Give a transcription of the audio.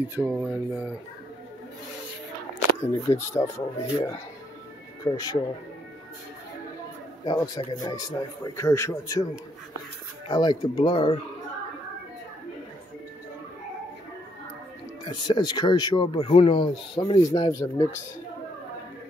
Tool and the good stuff over here. Kershaw. That looks like a nice knife by Kershaw too. I like the blur. That says Kershaw, but who knows? Some of these knives are mixed.